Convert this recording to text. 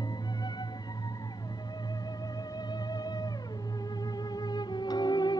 (no speech)